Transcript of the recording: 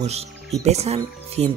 Y pesan 100.